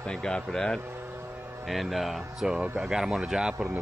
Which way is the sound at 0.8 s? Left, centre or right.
Right.